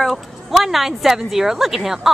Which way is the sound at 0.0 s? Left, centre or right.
Centre.